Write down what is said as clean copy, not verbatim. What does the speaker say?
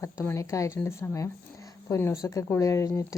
10 മണിയൊക്കെ ആയിട്ടുണ്ട് സമയം. പൊന്നൂസൊക്കെ കുളി കഴിഞ്ഞിട്ട്.